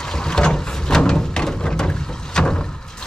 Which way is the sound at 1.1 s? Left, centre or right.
Left.